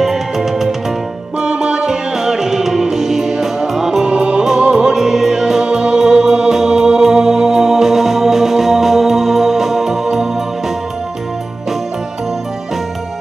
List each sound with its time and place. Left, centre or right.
0.0 s music: centre
1.4 s music: centre
4.1 s music: right